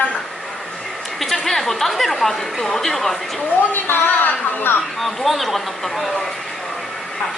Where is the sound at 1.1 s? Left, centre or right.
Centre.